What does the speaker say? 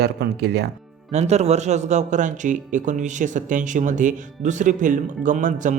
पदार्पण केल्या. नंतर वर्षा उसगावकरांची 1987मध्ये दुसरी फिल्म गंमत.